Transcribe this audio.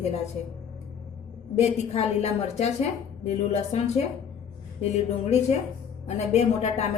લીધેલા છે. બે તીખા લીલા મરચાં છે, લીલું લસણ છે, લીલી ડુંગળી છે અને બે મોટા ટામેટા.